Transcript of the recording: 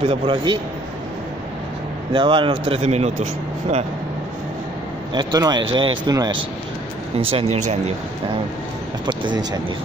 Por aquí. Ya van los 13 minutos. Esto no es, esto no es. Incendio, incendio. Las puertas de incendio.